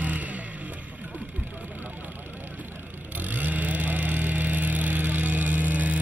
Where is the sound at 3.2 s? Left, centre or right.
Right.